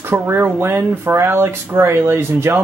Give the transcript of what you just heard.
Career win for Alex Gray, ladies and gentlemen.